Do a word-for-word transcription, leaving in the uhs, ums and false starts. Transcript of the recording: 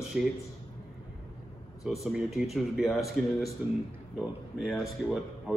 Shapes. So some of your teachers will be asking you this, and they may ask you what how.